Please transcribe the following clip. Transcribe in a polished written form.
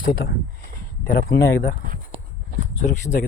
होता, त्याला पुन्हा एकदा सुरक्षित जागेत.